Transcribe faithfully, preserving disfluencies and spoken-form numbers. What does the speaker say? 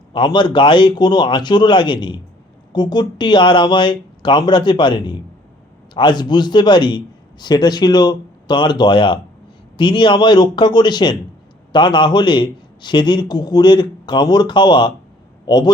আমার গায়ে কোনো আঁচড়ও লাগেনি। কুকুরটি আর আমায় কামড়াতে পারেনি। আজ বুঝতে পারি সেটা ছিল তাঁর দয়া। তিনি আমায় রক্ষা করেছেন। তা না হলে সেদিন কুকুরের কামড় খাওয়া। অব।